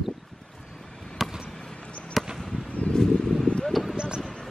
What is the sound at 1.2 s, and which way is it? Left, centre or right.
Basketball bounce, centre.